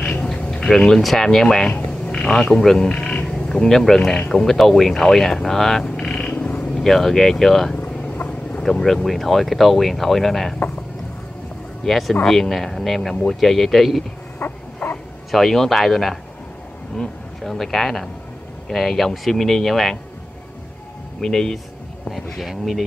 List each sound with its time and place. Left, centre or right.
0.1 s a sound: left
0.7 s speech: centre
1.9 s a sound: centre
2.5 s speech: centre
8.1 s vehicle: left
8.8 s speech: centre
11.8 s speech: centre
14.4 s frog: left
14.8 s bow-wow: left
15.3 s speech: centre
21.2 s speech: centre